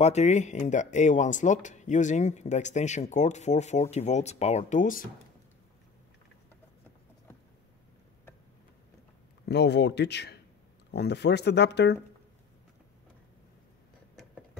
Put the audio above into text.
Battery in the A1 slot using the extension cord for 40 volts power tools. No voltage on the first adapter.